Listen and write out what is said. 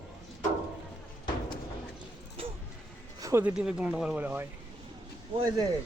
পজিটিভে গন্ডগোল বলে হয়। ওই যে।